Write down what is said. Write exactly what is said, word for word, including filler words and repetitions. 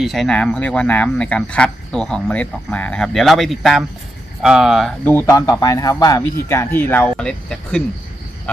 ใช้น้ำเขาเรียกว่าน้ำในการคัดตัวของเมล็ดออกมานะครับ เดี๋ยวเราไปติดตาม ดูตอนต่อไปนะครับ ว่าวิธีการที่เราเมล็ดจะขึ้น